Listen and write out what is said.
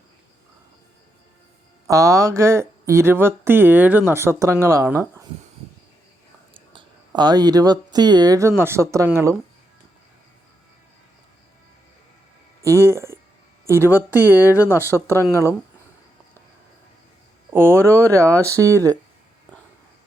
ആകെ 27 നക്ഷത്രങ്ങളാണ്. ആ 27 നക്ഷത്രങ്ങളും, ഈ 27 നക്ഷത്രങ്ങളും ഓരോ രാശിയിൽ.